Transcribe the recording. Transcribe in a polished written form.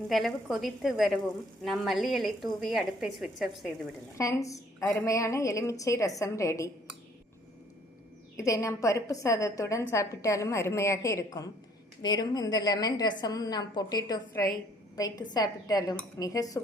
இந்த அளவு கொதித்து வரவும் நாம் மல்லி இலை தூவி அடுப்பை சுவிட்ச் ஆஃப் செய்து விடலாம். ஃப்ரெண்ட்ஸ், அருமையான எலுமிச்சை ரசம் ரெடி. இதை நாம் பருப்பு சாதத்துடன் சாப்பிட்டாலும் அருமையாக இருக்கும். வெறும் இந்த லெமன் ரசம் நாம் பொட்டேட்டோ ஃப்ரை வைத்து சாப்பிட்டாலும் மிக.